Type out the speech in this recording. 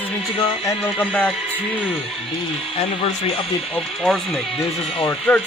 This is Michiko and welcome back to the anniversary update of Orzmic. This is our third